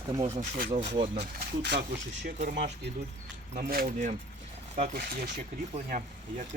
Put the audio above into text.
Можна що завгодно. Тут також ще кармашки йдуть на молнії. Також є ще кріплення, яке